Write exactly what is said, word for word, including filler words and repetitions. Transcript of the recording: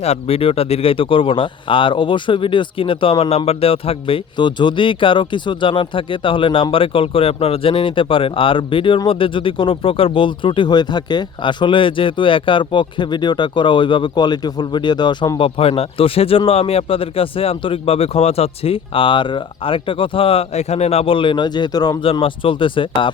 আর ভিডিওটা দীর্ঘায়িত করব না। আর অবশ্যই ভিডিও স্ক্রিনে তো আমার নাম্বার দেওয়া থাকবেই, তো যদি কারো কিছু জানার থাকে তাহলে নাম্বারে কল করে আপনারা জেনে নিতে পারেন। আর ভিডিওর মধ্যে যদি কোনো প্রকার ভুল ত্রুটি হয়ে থাকে, আসলে যেহেতু একার পক্ষে ভিডিওটা করা ওইভাবে কোয়ালিটিফুল ভিডিও দেওয়া সম্ভব হয় না, তো সেজন্য আমি আপনাদের কাছে আন্তরিকভাবে ক্ষমা চাচ্ছি। আর আরেকটা কথা এখানে না বললেই নয়, যেহেতু রমজান মাস চলতেছে।